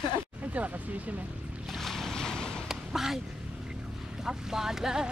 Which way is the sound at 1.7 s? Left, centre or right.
Centre.